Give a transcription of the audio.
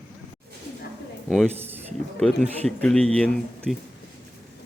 Ось і перші клієнти.